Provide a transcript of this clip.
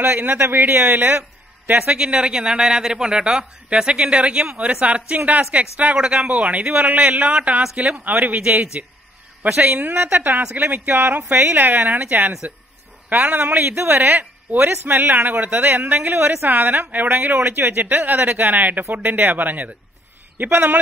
ഇന്നത്തെ വീഡിയോയിൽ ടെസക്കിന്റെ ഇറക്കും എന്താണ്ട് അതിനകത്ത് ഇരിപ്പുണ്ട് കേട്ടോ. ടെസക്കിന്റെ ഇറക്കും ഒരു searching task extra കൊടുക്കാൻ പോവുകയാണ്. ഇതുപോലുള്ള എല്ലാ ടാസ്കിലും അവർ വിജയിച്ച്. പക്ഷെ ഇന്നത്തെ ടാസ്കിൽ മിക്കവാറും ഫെയിൽ ആകാനാണ് ചാൻസ്. കാരണം നമ്മൾ ഇതുവരെ ഒരു സ്മെല്ലാണ് കൊടുത്തത്. എന്തെങ്കിലും ഒരു സാധനം എവിടെയെങ്കിലും ഒളിച്ചു വെച്ചിട്ട് അതെടുക്കാനായിട്ട് ഫുഡിന്റെയാ പറഞ്ഞത്. ഇപ്പൊ നമ്മൾ